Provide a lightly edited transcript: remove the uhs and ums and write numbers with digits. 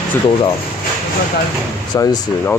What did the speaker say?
是多少？30。30，然后。